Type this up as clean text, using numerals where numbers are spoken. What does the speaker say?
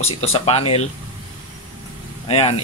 Ito sa panel. Ayan.